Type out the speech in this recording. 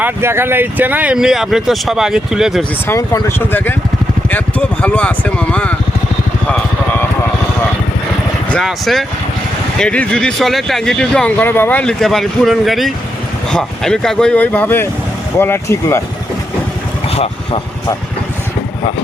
আর দেখালে ইচ্ছে না, এমনি আপনি তো সব আগে তুলে ধরছি। সাউন্ড কন্ডিশন দেখেন এত ভালো আছে মামা। হ্যাঁ হ্যাঁ হ্যাঁ হ্যাঁ, যা আছে এটি যদি চলে টাঙ্গি টুঙ্গি অঙ্কর বাবা নিতে পারে পুরন গাড়ি। হ্যাঁ, আমি কাকই ওইভাবে বলা ঠিক নয়। হ্যাঁ হ্যাঁ হ্যাঁ হ্যাঁ।